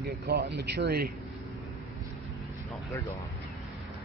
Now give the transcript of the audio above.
Get caught in the tree. Oh, they're gone.